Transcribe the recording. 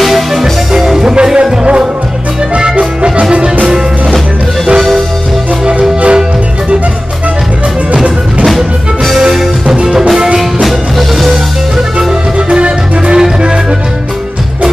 ¿Tú querías, mi amor?